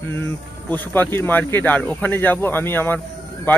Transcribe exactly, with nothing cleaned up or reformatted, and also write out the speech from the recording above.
পশু পাখির মার্কেট। আর ওখানে যাব আমি আমার।